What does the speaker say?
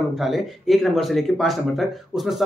उठा ले, 1 नंबर से लेकर 5 नंबर तक, उसमें सब।